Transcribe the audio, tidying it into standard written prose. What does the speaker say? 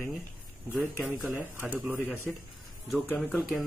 जो एक केमिकल है हाइड्रोक्लोरिक एसिड, जो केमिकल के।